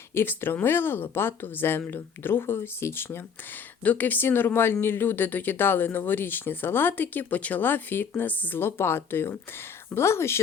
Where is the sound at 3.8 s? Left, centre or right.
Left.